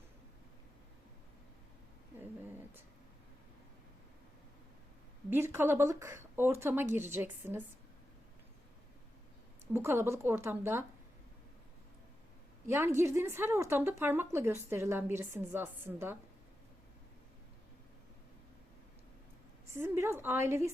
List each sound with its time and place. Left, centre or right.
5.3 s a woman's voice: centre
9.7 s a woman's voice: centre
12.6 s a woman's voice: centre
19.7 s a woman's voice: centre